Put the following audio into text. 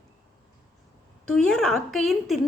துயர் ஆக்கையின்.